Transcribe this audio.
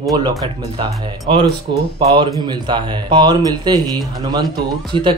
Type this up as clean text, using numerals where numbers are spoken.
वो लॉकेट मिलता है और उसको पावर भी मिलता है। पावर मिलते ही हनुमंतु चीता।